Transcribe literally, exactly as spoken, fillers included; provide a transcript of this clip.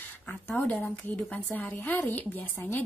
Atau dalam kehidupan sehari-hari biasanya.